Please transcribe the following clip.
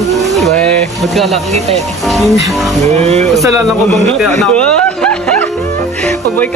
Weh, ba't ka nakikita? Kasalanan ko bang ngiti na? Pag may